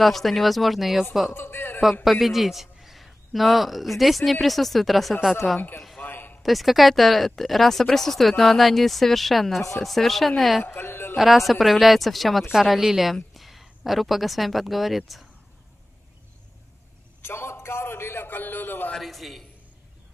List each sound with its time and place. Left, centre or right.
0.0 s speech: centre
1.3 s a man's voice: left
2.0 s a man's voice: centre
5.4 s a man's voice: centre
6.0 s a sound: left
6.4 s speech: centre
10.6 s speech: left
11.1 s a woman's voice: centre
17.2 s a sound: left
18.9 s a man's voice: centre